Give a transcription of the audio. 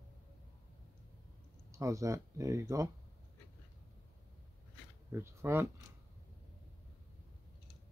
How's that? There you go. Here's the front.